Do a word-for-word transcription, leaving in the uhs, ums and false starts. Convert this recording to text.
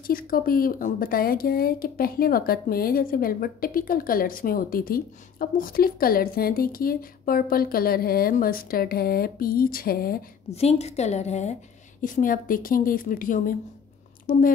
चीज़ का भी बताया गया है कि पहले वक्त में जैसे velvet typical colours में होती थी, अब मुख्तलिफ़ कलर्स हैं। देखिए, पर्पल कलर है, मस्टर्ड है, पीच है, जिंक कलर है। इसमें आप देखेंगे इस वीडियो में वो।